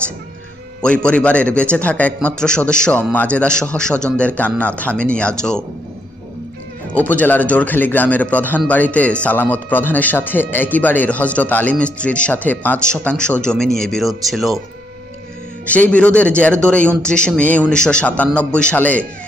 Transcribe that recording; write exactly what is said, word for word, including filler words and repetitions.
ওই পরিবারের বেঁচে থাকা একমাত্র সদস্য মাজেদা সহ স্বজনদের কান্না থামেনি আজও। উপজেলার জোরখালি গ্রামের প্রধান বাড়িতে সালামত প্রধানের সাথে একই বাড়ির হজরত আলী মিস্ত্রির সাথে পাঁচ শতাংশ জমি নিয়ে বিরোধ ছিল। সেই বিরোধের জের ধরেই উনত্রিশে মে উনিশশো সাতানব্বই সালে।